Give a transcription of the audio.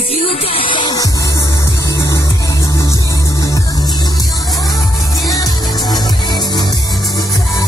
You got that.